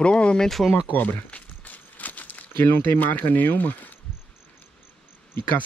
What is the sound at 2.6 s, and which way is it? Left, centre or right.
Speech, left.